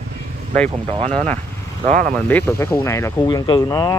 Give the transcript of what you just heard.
Đây phòng trọ nữa nè. Đó là mình biết được cái khu này là khu dân cư nó.